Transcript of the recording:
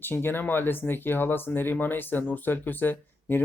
Çingene Mahallesi'ndeki halası Neriman'a ise Nursel Köse.